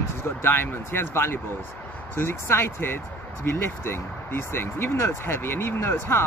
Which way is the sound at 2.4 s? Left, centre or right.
Left.